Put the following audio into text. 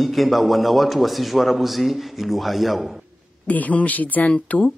Ike mba wana watru wasijua rabuzi iluha yao. De humjidzani tu,